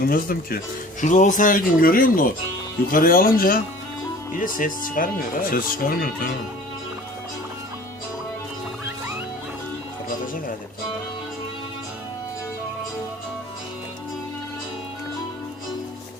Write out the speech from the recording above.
Görmezdim ki. Şurada olsa her gün görüyorum da yukarıya alınca Bir de ses çıkarmıyor ha. ses çıkarmıyor tamam. Fırlatacak herhalde.